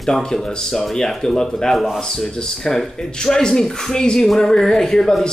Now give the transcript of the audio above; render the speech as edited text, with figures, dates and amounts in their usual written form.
Redonkulous. So yeah, good luck with that lawsuit. It just kind of, it drives me crazy whenever I hear about these